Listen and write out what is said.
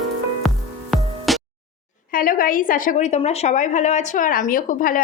Hello guys, আশা করি তোমরা সবাই ভালো আছো আর আমিও খুব ভালো।